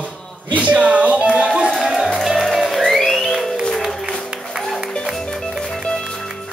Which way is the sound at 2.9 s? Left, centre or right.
Centre.